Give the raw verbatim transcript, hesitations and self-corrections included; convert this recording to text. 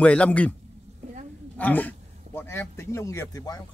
mười lăm nghìn. À, bọn em tính nông nghiệp thì bọn em.